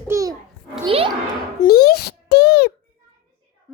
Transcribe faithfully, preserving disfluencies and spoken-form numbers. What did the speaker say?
কি? নিষ্টিপ।